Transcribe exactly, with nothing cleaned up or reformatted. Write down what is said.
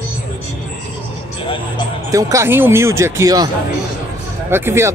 Tem um carrinho humilde aqui, ó. Olha que viatura.